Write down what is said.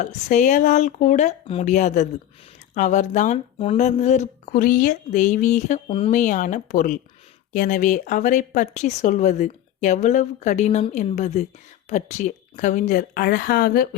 செயலால் கூட முடியாதது. அவர்தான் உணர்தற்குரிய தெய்வீக உண்மையான பொருள். எனவே அவரை பற்றி சொல்வது எவ்வளவு கடினம் என்பது பற்றி கவிஞர் அழகாக.